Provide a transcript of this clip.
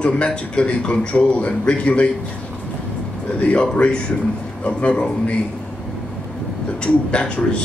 Automatically control and regulate the operation of not only the two batteries.